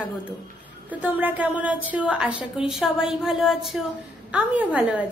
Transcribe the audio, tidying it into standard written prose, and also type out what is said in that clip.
স্বাগত। তো তোমরা কেমন আছো? আশা করি সবাই ভালো আছো, আমিও ভালো আছি।